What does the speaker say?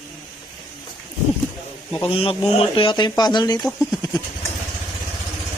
Mukhang nagmumulto yata yung panel nito.